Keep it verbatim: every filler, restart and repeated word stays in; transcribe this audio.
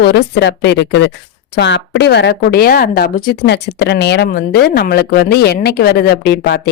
ஒரு சிறப்பு இருக்குது. ஸோ அப்படி வரக்கூடிய அந்த அபிஜித் நட்சத்திர நேரம் வந்து நம்மளுக்கு வந்து என்னைக்கு வருது அப்படின்னு பார்த்தீங்கன்னா.